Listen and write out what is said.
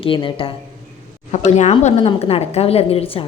കേട്ടാ. അപ്പോൾ ഞാൻ പറഞ്ഞു നമുക്ക് നടക്കാവിലിറങ്ങിയൊരു ചായ.